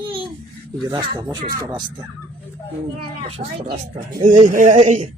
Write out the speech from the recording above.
এই যে রাস্তা, প্রশস্ত রাস্তা, প্রশস্ত রাস্তা। এই এই এই এই।